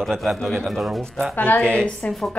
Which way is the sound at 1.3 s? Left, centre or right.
Left.